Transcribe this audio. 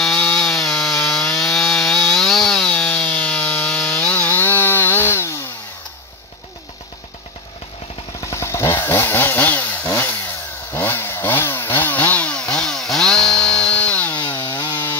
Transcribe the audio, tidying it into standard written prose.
(no speech)